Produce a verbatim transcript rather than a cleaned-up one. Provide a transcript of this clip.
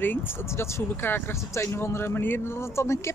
Dat hij dat voor elkaar krijgt op de een of andere manier. En dat het dan een kip.